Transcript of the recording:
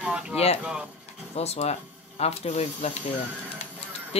Yep. Full sweat. After we've left here.